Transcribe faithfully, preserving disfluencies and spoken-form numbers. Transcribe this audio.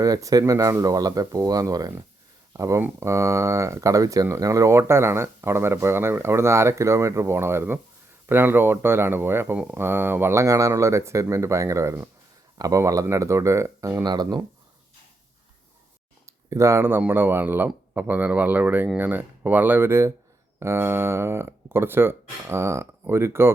Excitement ആണല്ലോ വള്ളത്തിൽ പോവുക എന്ന് പറയുന്നത്. അപ്പം കടവിൽ ചെന്നു. ഞങ്ങളൊരു ഓട്ടോയിലാണ് അവിടം വരെ പോയത്. കാരണം അവിടെ നിന്ന് അര കിലോമീറ്റർ പോകണമായിരുന്നു. അപ്പോൾ ഞങ്ങളൊരു ഓട്ടോയിലാണ് പോയത്. അപ്പം വള്ളം കാണാനുള്ള ഒരു എക്സൈറ്റ്മെൻറ്റ് ഭയങ്കരമായിരുന്നു. അപ്പം വള്ളത്തിന്റെ അടുത്തോട്ട് അങ്ങ് നടന്നു. ഇതാണ് നമ്മുടെ വള്ളം. അപ്പോൾ അന്നേരം വള്ളം ഇവിടെ ഇങ്ങനെ വള്ളം ഇവർ കുറച്ച് ഒരുക്കമൊക്കെ.